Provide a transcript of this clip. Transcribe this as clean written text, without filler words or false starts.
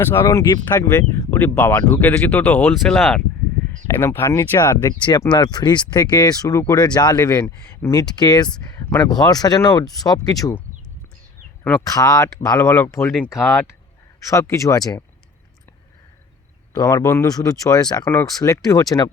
সাধারণ গিফট থাকবে। ওরে বাবা, ঢুকে দেখি তো তো হোলসেলার, একদম ফার্নিচার দেখছি আপনার, ফ্রিজ থেকে শুরু করে যা নেবেন, মিট কেস, মানে ঘর সাজানো সব কিছু, খাট, ভালো ভালো ফোল্ডিং খাট, সব কিছু আছে। তো আমার বন্ধু শুধু চয়েস এখনও সিলেক্টই হচ্ছে না।